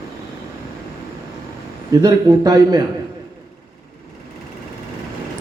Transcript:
ഇതൊരു കൂട്ടായ്മയാണ്.